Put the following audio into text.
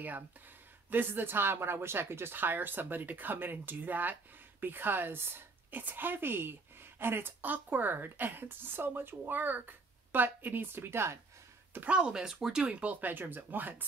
This is the time when I wish I could just hire somebody to come in and do that, because it's heavy and it's awkward and it's so much work, but it needs to be done. The problem is we're doing both bedrooms at once.